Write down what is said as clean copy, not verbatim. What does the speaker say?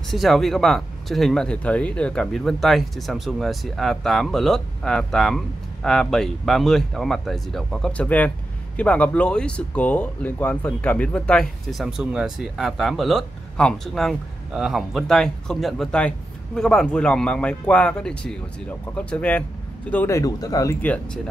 Xin chào quý vị các bạn, trên hình bạn thể thấy đây là cảm biến vân tay trên Samsung Galaxy A8 Plus, A8, A730 đã có mặt tại di động cao cấp.vn. Khi bạn gặp lỗi sự cố liên quan phần cảm biến vân tay trên Samsung Galaxy A8 Plus, hỏng chức năng, hỏng vân tay, không nhận vân tay, quý vị các bạn vui lòng mang máy qua các địa chỉ của di động cao cấp.vn. Chúng tôi có đầy đủ tất cả linh kiện trên.